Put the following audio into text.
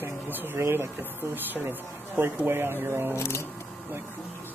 This was really like your first sort of breakaway on your own, like.